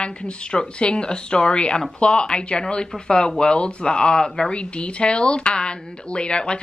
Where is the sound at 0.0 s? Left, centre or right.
Left.